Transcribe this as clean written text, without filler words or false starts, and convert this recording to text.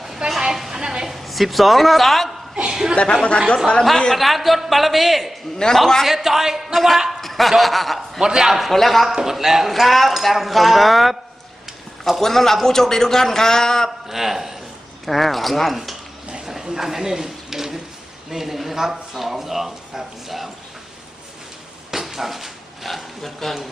ไปไหนอันนั้นเลย 12ครับ 12 ได้พระประธานยศบารมี พระประธานยศบารมี เนื้อนวะ ของเสียจอยนวะจบหมดยัง หมดแล้วครับ หมดแล้ว ขอบคุณครับอาจารย์ขอบคุณ ขอบคุณครับ ขอบคุณสำหรับผู้โชคดีทุกท่านครับ อ่า อ้าว สามท่านคุณอันไหนหนึ่งหนึ่งนี่หนึ่งนะครับสอง สอง ครับ สาม ครับ อ่ะ ก่อน